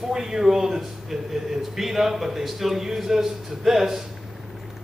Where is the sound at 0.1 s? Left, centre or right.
Centre.